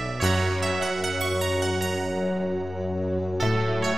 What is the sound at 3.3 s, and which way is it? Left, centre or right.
Music, centre.